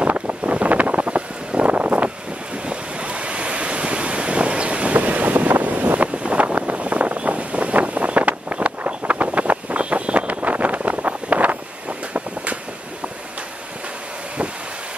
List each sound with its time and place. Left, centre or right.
0.0 s wind noise: right
2.7 s waves: right
4.9 s boat: right
6.1 s vehicle: right